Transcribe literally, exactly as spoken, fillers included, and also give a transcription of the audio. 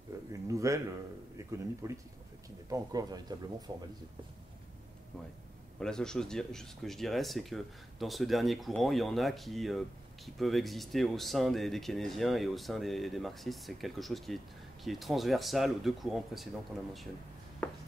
Une nouvelle économie politique, en fait, qui n'est pas encore véritablement formalisée. Ouais. Bon, la seule chose ce que je dirais, c'est que dans ce dernier courant, il y en a qui, euh, qui peuvent exister au sein des, des keynésiens et au sein des, des marxistes. C'est quelque chose qui est, qui est transversal aux deux courants précédents qu'on a mentionnés.